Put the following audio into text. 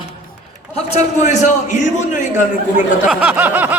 합창부에서 일본 여행 가는 꿈을 꿨다고.